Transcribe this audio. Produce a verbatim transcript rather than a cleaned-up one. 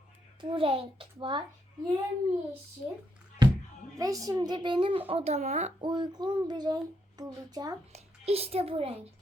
Bu renk var. Yemyeşil. Ve şimdi benim odama uygun bir renk bulacağım. İşte bu renk.